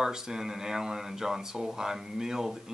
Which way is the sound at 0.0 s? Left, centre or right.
Centre.